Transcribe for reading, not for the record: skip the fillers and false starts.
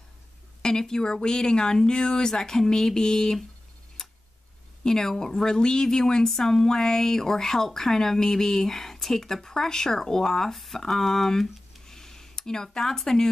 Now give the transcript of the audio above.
And if you were waiting on news that can maybe, you know, relieve you in some way or help kind of maybe take the pressure off, you know, if that's the news.